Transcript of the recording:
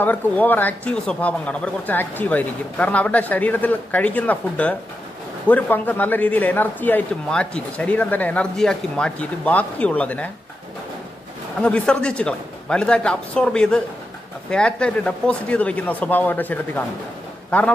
അവർക്ക് over active സ്വഭാവം കാണും. അവർ കുറച്ച് ആക്റ്റീവായിരിക്കും. കാരണം അവരുടെ ശരീരത്തിൽ കഴിക്കുന്ന ഫുഡ് ഒരു പങ്ക് നല്ല രീതിയിൽ എനർജിയായിട്ട് മാറ്റിയിട്ട്, ശരീരം തന്നെ എനർജിയാക്കി മാറ്റിയിട്ട് ബാക്കിയുള്ളതിനെ അങ്ങ് വിസർജിച്ച് കളയും. വലുതായിട്ട് അബ്സോർബ് ചെയ്ത് ഫാറ്റായിട്ട് ഡെപ്പോസിറ്റ് ചെയ്ത് വെക്കുന്ന സ്വഭാവം അവരുടെ ശരീരത്തിൽ കാണും. കാരണം